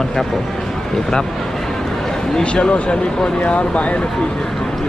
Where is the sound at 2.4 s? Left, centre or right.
Left.